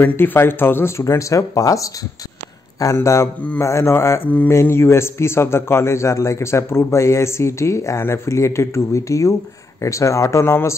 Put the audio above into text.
25,000 students have passed. And the main USPs of the college are like it's approved by AICTE and affiliated to VTU. It's an autonomous.